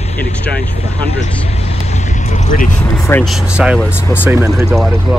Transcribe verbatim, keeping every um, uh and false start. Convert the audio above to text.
In exchange for the hundreds of British and French sailors or seamen who died as well.